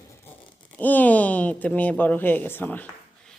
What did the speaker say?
এই তো মেয়ে বড় হয়ে গেছে আমার।